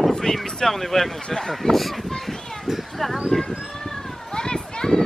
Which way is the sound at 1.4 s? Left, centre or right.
Centre.